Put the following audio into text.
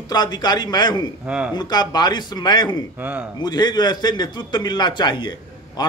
उत्तराधिकारी मैं हूँ, उनका वारिस मैं हूँ, मुझे जो ऐसे नेतृत्व मिलना चाहिए। और